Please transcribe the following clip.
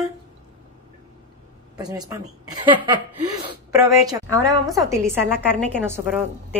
Pues no es para mí. Provecho. Ahora vamos a utilizar la carne que nos sobró.